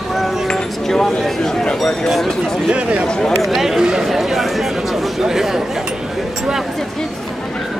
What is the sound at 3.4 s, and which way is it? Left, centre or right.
Speech, centre.